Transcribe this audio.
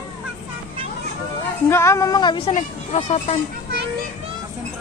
Enggak ah, Mama nggak bisa naik perosotan.